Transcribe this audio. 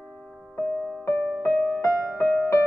(no speech)